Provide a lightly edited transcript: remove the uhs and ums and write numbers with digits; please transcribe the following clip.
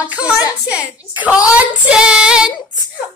Content! Content!